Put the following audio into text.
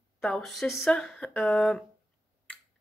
Taussissa.